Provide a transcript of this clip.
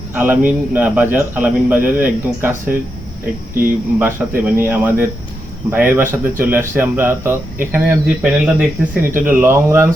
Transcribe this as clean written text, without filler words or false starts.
আলামিন বাজার, আলামিন বাজারের একদম কাছের একটি বাসাতে, মানে আমাদের ভাইয়ের বাসাতে চলে আসছি আমরা। তো এখানে যে প্যানেলটা দেখতেছেন এটা হলো লং রান।